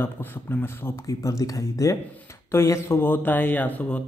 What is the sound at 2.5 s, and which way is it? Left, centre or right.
A man's voice, left.